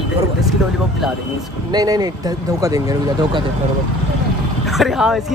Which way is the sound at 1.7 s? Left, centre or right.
Centre.